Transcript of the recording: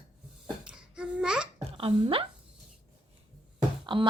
엄마? 엄마? 엄마.